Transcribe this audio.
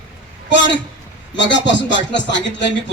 पण मगापासून भाषणात सांगितलंय मी.